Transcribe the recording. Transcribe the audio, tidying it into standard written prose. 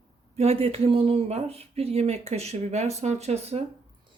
Bir adet limonum var. Bir yemek kaşığı biber salçası.